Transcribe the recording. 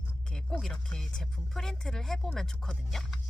이렇게 꼭 이렇게 제품 프린트를 해보면 좋거든요.